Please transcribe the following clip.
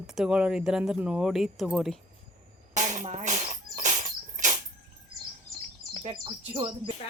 ತಗೊಳ್ಳೋರು ಇದ್ರಂದ್ರೆ ನೋಡಿ ತಗೋರಿ. ಮಾಡಿ ಮಾಡಿ ಬೆಕ್ಕು ಹೋದ.